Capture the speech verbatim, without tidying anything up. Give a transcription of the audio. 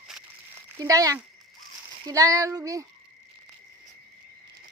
กินได้ยัง กินได้แล้วลูกนี้